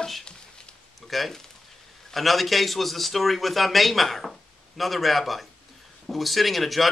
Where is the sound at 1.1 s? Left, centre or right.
Centre.